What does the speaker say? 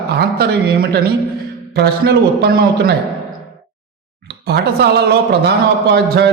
ఆంతర్యం ఏమిటని ప్రశ్నలు ఉత్పన్నమవుతున్నాయి. పాఠశాలల్లో ప్రధానోపాధ్యాయులు.